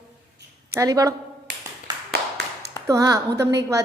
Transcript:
તાલી પાડો. તો હા, હું તમને એક વાત.